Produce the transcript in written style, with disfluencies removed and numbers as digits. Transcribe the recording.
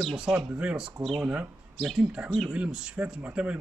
مصاب بفيروس كورونا يتم تحويله إلى المستشفيات المعتمدة.